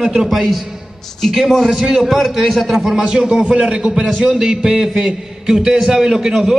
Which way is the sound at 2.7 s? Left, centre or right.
Right.